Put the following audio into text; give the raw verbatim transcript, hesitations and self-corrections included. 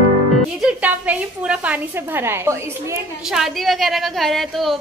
ये जो टब है ये पूरा पानी से भरा है, तो इसलिए शादी वगैरह का घर है तो।